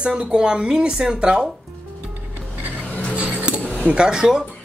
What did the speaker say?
Começando com a mini central. Encaixou.